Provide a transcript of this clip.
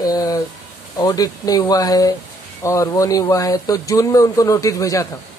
Audit नहीं हुआ है और वो नहीं हुआ है। तो जून में उनको नोटिस भेजा था।